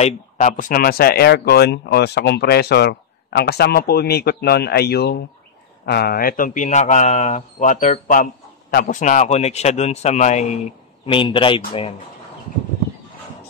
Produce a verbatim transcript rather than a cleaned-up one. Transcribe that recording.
Tapos naman sa aircon o sa compressor, ang kasama po umikot nun ay yung uh, itong pinaka water pump. Tapos nakakonect siya dun sa may main drive. Ayan.